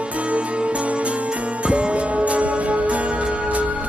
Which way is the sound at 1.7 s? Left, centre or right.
Right.